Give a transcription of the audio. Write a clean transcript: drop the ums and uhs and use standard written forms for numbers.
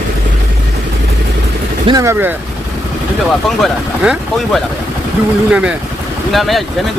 မင်းနာမည်ဘယ် ဒီကဖုန်းဖွဲ့လာ ဟမ် ဖုန်းဖွဲ့လာဗျ။ လူနာမည် လူနာမည်ရဲမင်း။